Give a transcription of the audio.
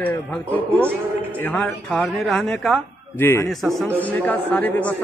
भक्तों को यहाँ ठहरने रहने का जी, यानी सत्संग सुनने का सारे व्यवस्था।